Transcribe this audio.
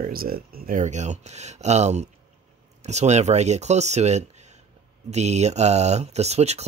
Where is it? There we go. So whenever I get close to it, the switch